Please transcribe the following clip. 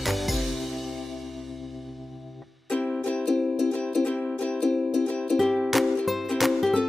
(no speech)